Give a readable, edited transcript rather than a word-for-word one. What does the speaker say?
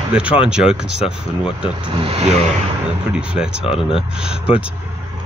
They try and joke and stuff and whatnot, and yeah, they're pretty flat. I don't know. But